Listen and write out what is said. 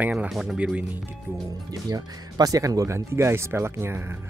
Pengen lah warna biru ini gitu. Jadi ya pasti akan gue ganti guys peleknya.